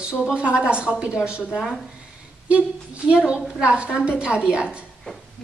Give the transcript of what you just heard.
صبح فقط از خواب بیدار شدن، یه ربع رفتن به طبیعت.